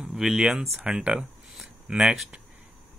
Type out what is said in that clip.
Williams Hunter. Next.